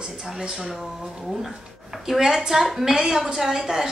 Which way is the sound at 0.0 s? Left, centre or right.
Centre.